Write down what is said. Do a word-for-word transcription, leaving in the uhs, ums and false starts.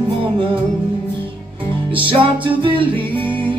Moments. It's hard to believe.